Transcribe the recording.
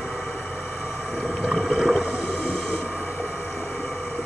(no speech)